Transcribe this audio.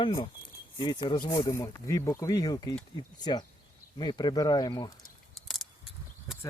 Дивіться, розводимо дві бокові гілки і ця. Ми прибираємо це.